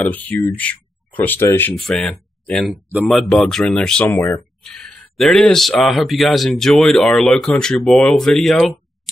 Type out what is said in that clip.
A huge crustacean fan, and the mudbugs are in there somewhere. There it is. I hope you guys enjoyed our Lowcountry Boil video.